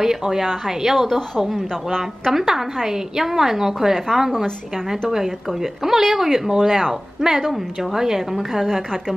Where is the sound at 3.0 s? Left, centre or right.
Centre.